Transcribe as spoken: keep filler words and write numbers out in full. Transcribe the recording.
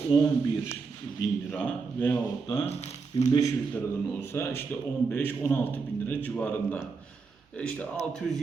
on bir bin lira veyahut da bin beş yüz liradan olsa işte on beş on altı bin lira civarında. E İşte altı yüz.